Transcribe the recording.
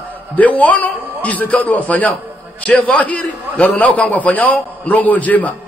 Nde uono izo ikao ndo wafanyao. She dhwahiri, ngaronao uka ngwafanyao ndrongoo ndjema.